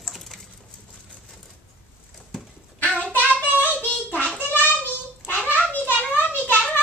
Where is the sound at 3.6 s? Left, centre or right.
Left.